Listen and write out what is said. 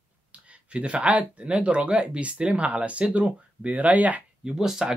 في دفاعات نادي الرجاء، بيستلمها على صدره، بيريح، يبص على.